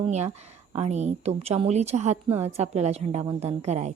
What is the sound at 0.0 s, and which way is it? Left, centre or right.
A woman's voice, right.